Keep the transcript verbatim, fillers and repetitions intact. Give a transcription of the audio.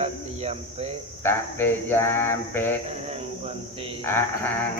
ติยัมเป ตติยามเป หังวันติ อะหัง